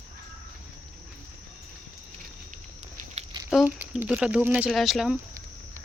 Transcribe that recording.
তো দুটো ধূপ নিয়ে চলে আসলাম।